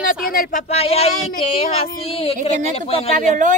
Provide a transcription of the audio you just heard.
No tiene el papá ahí que es así. Es que no es tu papá biológico.